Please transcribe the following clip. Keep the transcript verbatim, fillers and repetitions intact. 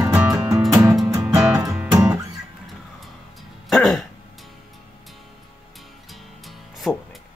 そうね。